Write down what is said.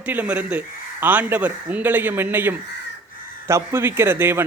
இருந்து ஆண்டவர் உங்களையும் என்னையும் தப்புவிக்கிற தேவன்.